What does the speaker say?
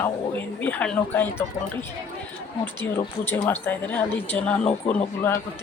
ನಾವು ಹೋಗಿದ್ವಿ, ಹಣ್ಣು ಕಾಯಿ ತಗೊಂಡು. ಮೂರ್ತಿಯವರು ಪೂಜೆ ಮಾಡ್ತಾಯಿದ್ದಾರೆ. ಅಲ್ಲಿ ಜನ ನೂಕು ನುಗ್ಗಲು ಆಗುತ್ತೆ.